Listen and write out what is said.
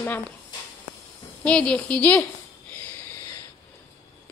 Map. ये देख लीजिए।